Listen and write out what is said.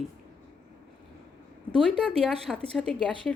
দইটা দেওয়ার সাথে সাথে গ্যাসের